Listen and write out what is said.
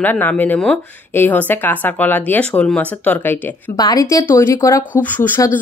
আমরা নামে নেবো। এই হচ্ছে কাঁচা কলা দিয়ে শোল মাছের তরকারিটা বাড়িতে তৈরি করা খুব সুস্বাদু।